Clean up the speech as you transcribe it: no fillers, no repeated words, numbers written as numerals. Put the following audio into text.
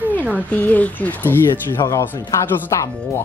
呢，第一页剧透。第一页剧透告诉你，他就是大魔王。